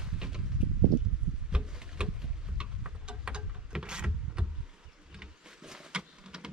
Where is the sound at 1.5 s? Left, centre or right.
Right.